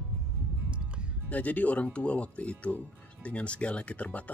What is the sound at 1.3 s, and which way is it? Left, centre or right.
Speech, centre.